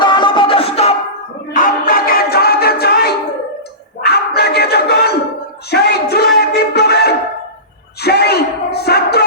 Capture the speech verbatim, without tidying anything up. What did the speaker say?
উপদেষ্টা, আপনাকে জানাতে চাই, আপনাকে যখন সেই জুলাই বিপ্লবের সেই ছাত্র।